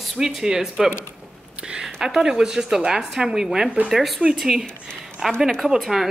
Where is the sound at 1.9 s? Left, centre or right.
Centre.